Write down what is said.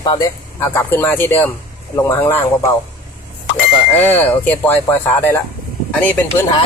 ปั๊บเด้เอากลับขึ้นมาที่เดิมลงมาข้างล่างเบาๆ แล้วก็โอเคปล่อยขาได้ละอันนี้เป็นพื้นฐาน